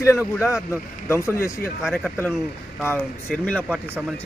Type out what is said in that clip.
కూడా ధ్వంసం చేసి కార్యకర్తలను షర్మిల పార్టీకి సంబంధించి.